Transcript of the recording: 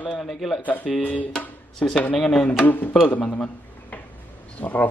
Ngene iki lek gak di sisihne ngene njubel, teman-teman.